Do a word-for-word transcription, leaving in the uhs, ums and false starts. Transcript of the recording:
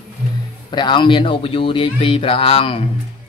ព្រះអង្គមានឧបយូរាជពីរព្រះអង្គ។